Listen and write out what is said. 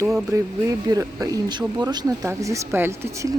Добрий вибір іншого борошна, так, зі спельти.